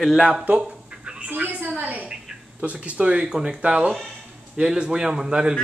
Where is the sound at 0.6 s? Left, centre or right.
Centre.